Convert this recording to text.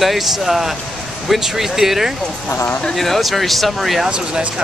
Nice wintry theater. You know, it's very summery out, so it was a nice kind.